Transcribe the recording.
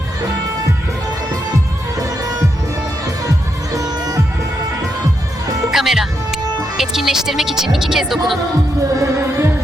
Kamera. Etkinleştirmek için iki kez dokunun.